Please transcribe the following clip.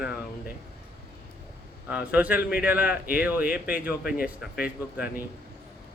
ఉండే. సోషల్ మీడియాలో ఏ ఏ page open చేసినా, ఫేస్బుక్ కానీ.